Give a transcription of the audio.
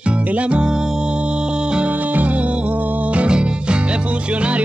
El amor es funcionario.